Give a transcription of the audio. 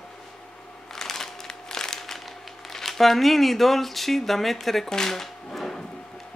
Panini dolci da mettere con.